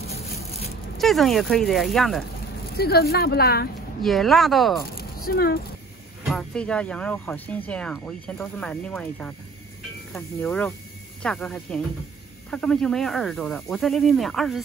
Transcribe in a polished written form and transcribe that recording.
这种也可以的呀，一样的。这个辣不辣？也辣的。是吗？哇，这家羊肉好新鲜啊！我以前都是买另外一家的。看牛肉，价格还便宜，它根本就没有20多的，我在那边买24。